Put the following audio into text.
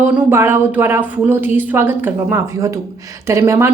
બાળાઓ દ્વારા ફૂલોથી સ્વાગત કરવામાં આવ્યું હતું. ત્યારે મહેમાન.